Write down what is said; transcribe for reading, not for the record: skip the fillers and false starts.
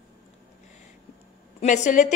Mais c'est l'été.